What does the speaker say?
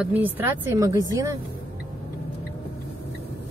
Администрации магазина.